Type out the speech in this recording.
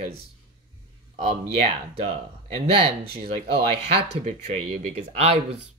Because, yeah, duh. And then she's like, oh, I had to betray you because I was